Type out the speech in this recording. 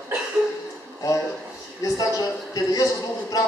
Jest tak, że kiedy Jezus mówił prawdę,